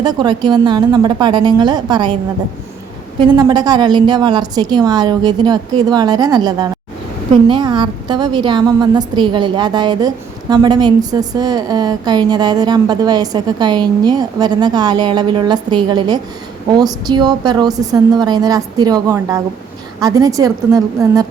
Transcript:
കുറയ്ക്കുമെന്നാണ് നമ്മുടെ പഠനങ്ങൾ പറയുന്നത്. പിന്നെ നമ്മുടെ കരളിൻ്റെ വളർച്ചയ്ക്കും ആരോഗ്യത്തിനും ഒക്കെ ഇത് വളരെ നല്ലതാണ്. പിന്നെ ആർത്തവ വിരാമം വന്ന സ്ത്രീകളിൽ, അതായത് നമ്മുടെ മെൻസസ് കഴിഞ്ഞ്, അതായത് ഒരു 50 വയസ്സൊക്കെ കഴിഞ്ഞ് വരുന്ന കാലയളവിലുള്ള സ്ത്രീകളിൽ ഓസ്റ്റിയോപെറോസിസ് എന്ന് പറയുന്നൊരു അസ്ഥിരോഗം ഉണ്ടാകും. അതിനെ ചെറുത്ത്.